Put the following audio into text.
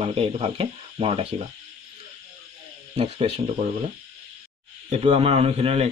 তোমালোকে এইটো ভালকৈ মনত ৰাখিবা। নেক্সট কুৱেশ্যনটো কৰিবলৈ, এইটো আমাৰ অনুশীলনৰ।